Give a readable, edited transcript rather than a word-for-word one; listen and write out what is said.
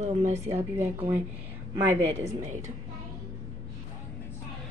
A little messy. I'll be back when my bed is made.